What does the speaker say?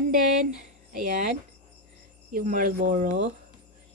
And then, ayan, yung Marlboro.